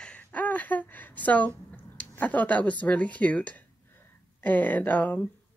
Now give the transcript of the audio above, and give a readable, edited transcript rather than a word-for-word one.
So I thought that was really cute. And